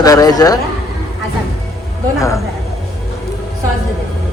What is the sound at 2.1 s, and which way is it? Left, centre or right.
Speech, centre.